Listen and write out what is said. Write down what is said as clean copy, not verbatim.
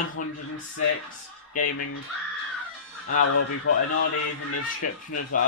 106 Gaming. And I will be putting all these in the description as well.